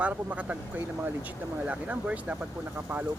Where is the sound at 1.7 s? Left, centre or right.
Right.